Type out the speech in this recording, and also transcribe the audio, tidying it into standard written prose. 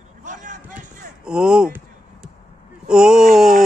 О! О!